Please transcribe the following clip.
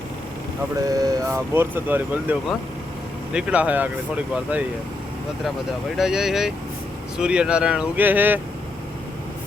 આપણે આ બોરસદ વાળી બલદેવમાં નીકળ્યા હે, આગળ થોડીક વાર થઈ છે. મધરા મધરા વૈડા જાય છે, સૂર્યનારાયણ ઉગે છે.